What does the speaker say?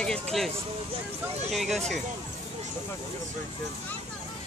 It's closed. Can we go through? Looks like we're gonna break in.